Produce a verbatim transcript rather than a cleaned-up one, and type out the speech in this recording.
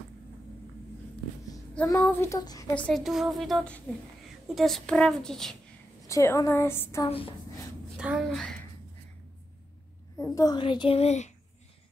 Za mało widoczny, jesteś dużo widoczny. Idę sprawdzić, czy ona jest tam. Tam. Dobra, idziemy.